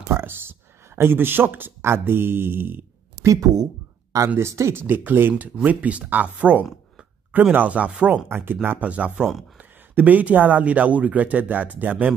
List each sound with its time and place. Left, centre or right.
0.1 s speech: right
3.3 s speech: right; by 8.2 s centre
8.3 s speech: right